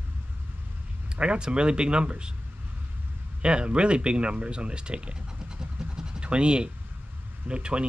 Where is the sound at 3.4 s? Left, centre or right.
Right.